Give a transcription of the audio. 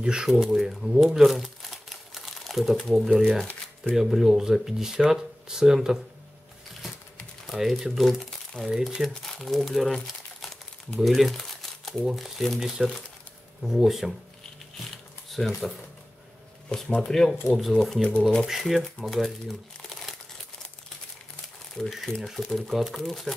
Дешевые воблеры. Вот этот воблер я приобрел за 50 центов. А эти воблеры были по 78 центов. Посмотрел, отзывов не было вообще. Магазин. Такое ощущение, что только открылся.